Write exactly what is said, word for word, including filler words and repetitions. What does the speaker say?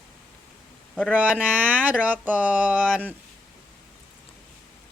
รอนะ รอก่อน